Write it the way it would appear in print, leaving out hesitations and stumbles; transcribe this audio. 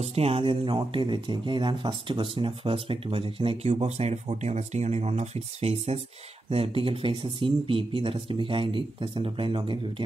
Question ആദ്യം ഒന്ന് not ചെയ്ത് വെച്ചേക്കുക. ഇതാണ് first question of perspective projection. A cube of side 40 resting on one of its faces, the vertical faces in PP, the rest behind it, the centre plane locate 50.